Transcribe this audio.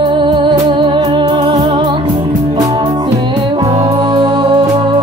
I say,